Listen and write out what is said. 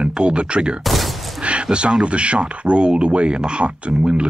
And pulled the trigger. The sound of the shot rolled away in the hot and windless.